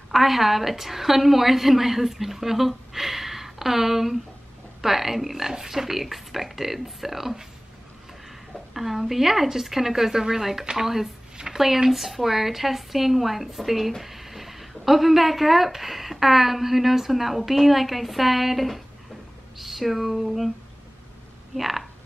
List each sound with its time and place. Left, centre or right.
0.1 s a woman's voice: centre
8.7 s a woman's voice: centre
21.5 s speech: centre